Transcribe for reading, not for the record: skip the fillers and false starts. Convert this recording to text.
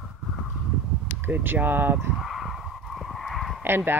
Good job. And back.